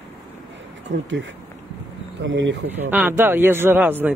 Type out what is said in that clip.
Крутых. Там у них около. А, да, есть же разные.